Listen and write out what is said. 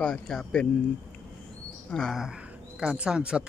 ก็จะเป็นการสร้างส